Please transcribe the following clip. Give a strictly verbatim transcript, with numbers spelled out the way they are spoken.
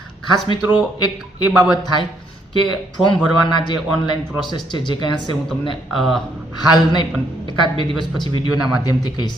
ખાસ મિત્રો, એક એ બાબત થાય કે ફોર્મ ભરવાના જે ઓનલાઈન પ્રોસેસ છે, જે કંઈ હશે, હું તમને હાલ નહીં પણ એકાદ બે દિવસ પછી વિડીયોના માધ્યમથી કહીશ.